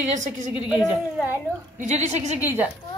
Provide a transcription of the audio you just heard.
Sakki sakki geja. Jadi sakki sakki geja.